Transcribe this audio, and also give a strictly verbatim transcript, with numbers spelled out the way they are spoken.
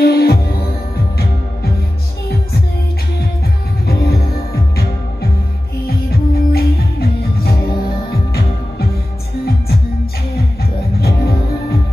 心随之荡漾，一步一念想，寸寸皆断肠。